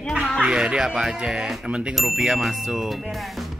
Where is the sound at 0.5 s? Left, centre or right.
Centre.